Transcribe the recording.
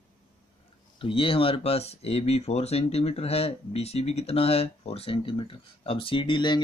तो ये हमारे पास AB 4 centimetre है, BC भी कितना है 4 सेंटीमीटर। अब CD लेंगे।